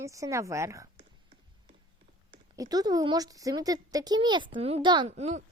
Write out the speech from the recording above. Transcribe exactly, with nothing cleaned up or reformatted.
Наверх. І тут ви можете замітити таке місце. Ну да, ну.